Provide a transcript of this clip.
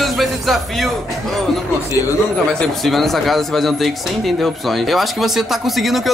Pra esse desafio, eu não consigo, nunca vai ser possível nessa casa você fazer um take sem ter interrupções. Eu acho que você tá conseguindo o que eu